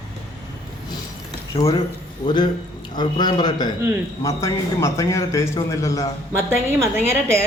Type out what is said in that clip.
പക്ഷെ ഒരു അഭിപ്രായം പറയട്ടെ, മത്തങ്ങയ്ക്ക് മത്തങ്ങയുടെ ടേസ്റ്റ് വന്നില്ലല്ലോ. മത്തങ്ങയ്ക്ക് മത്തങ്ങയുടെ.